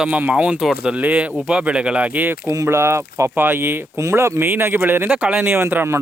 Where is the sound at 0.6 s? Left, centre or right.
Centre.